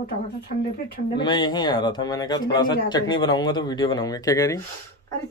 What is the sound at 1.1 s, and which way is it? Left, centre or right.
Speech, centre.